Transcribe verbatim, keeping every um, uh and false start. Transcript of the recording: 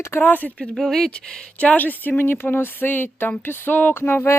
Підкрасить, підбелить, тяжесті мені поносить, там пісок навести.